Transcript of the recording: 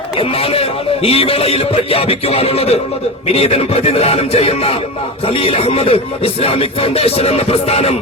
എന്നാണ് ഈ വേളയിൽ പ്രഖ്യാപിക്കുവാനുള്ളത്. വിനീതൻ പ്രതിനിധാനം ചെയ്യുന്ന ഖലീൽ അഹമ്മദ് ഇസ്ലാമിക് ഫൗണ്ടേഷൻ എന്ന പ്രസ്ഥാനം.